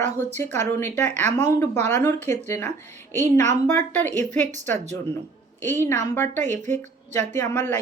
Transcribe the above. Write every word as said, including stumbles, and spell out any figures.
হচ্ছে, কারণ এটা অ্যামাউন্ট বাড়ানোর ক্ষেত্রে না, এই নাম্বারটার এফেক্টসটার জন্য। এই নাম্বারটা এফেক্ট যাতে আমার লাইফ।